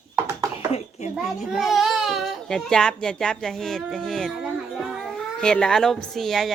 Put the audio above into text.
อย่าจับ อย่าจับ อย่าเฮ็ด อย่าเฮ็ด เฮ็ดแล้วอารมณ์เสีย อย่